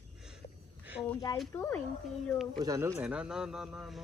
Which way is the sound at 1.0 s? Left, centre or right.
Centre.